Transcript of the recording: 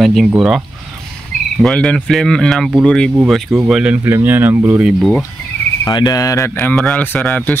Mancing kuroh. Golden Flame 60.000 bosku, Golden Flame-nya 60.000. Ada Red Emerald 100.